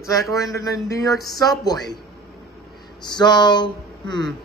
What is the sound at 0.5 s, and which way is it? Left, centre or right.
Speech, centre.